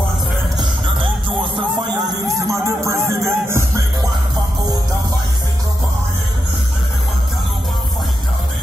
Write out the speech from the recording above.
You think Joseph Fire him, him the president. Make one pop out a bicycle.